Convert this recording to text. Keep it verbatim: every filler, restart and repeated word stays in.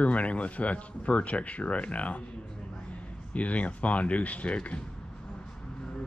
Experimenting with that fur texture right now, using a fondue stick.